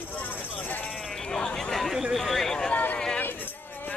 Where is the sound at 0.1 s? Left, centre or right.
Left.